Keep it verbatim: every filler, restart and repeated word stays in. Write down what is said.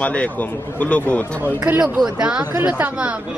عليكم، كله good. كله good، ها كله تمام.